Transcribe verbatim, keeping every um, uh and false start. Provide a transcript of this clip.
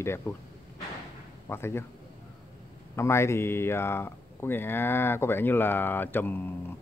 Đẹp luôn. Bác thấy chưa? Năm nay thì có nghĩa có vẻ như là trầm.